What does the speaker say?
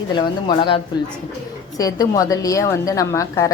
இதில் வந்து மிளகாத்தூள் சேர்த்து முதல்லையே வந்து நம்ம.